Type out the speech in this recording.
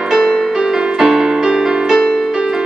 (no speech)